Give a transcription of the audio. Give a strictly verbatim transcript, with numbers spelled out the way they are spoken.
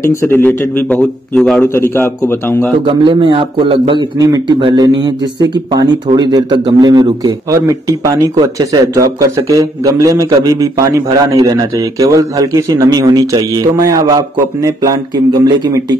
से रिलेटेड भी बहुत जुगाड़ू तरीका आपको बताऊंगा। तो गमले में आपको लगभग इतनी मिट्टी भर लेनी है जिससे कि पानी थोड़ी देर तक गमले में रुके और मिट्टी पानी को अच्छे से एब्जॉर्ब कर सके। गमले में कभी भी पानी भरा नहीं रहना चाहिए, केवल हल्की सी नमी होनी चाहिए। तो मैं अब आपको अपने प्लांट के गमले की मिट्टी।